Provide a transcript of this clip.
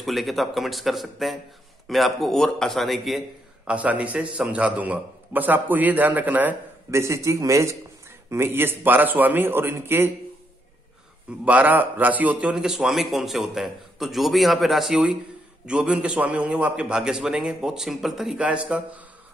को लेके, तो आप कमेंट्स कर सकते हैं, मैं आपको और आसानी से समझा दूंगा। बस आपको ये ध्यान रखना है, बेसिक चीज मेष में ये 12 स्वामी और इनके 12 राशि होते हैं और इनके स्वामी कौन से होते हैं। तो जो भी यहाँ पे राशि हुई, जो भी उनके स्वामी होंगे वो आपके भाग्य से बनेंगे। बहुत सिंपल तरीका है इसका।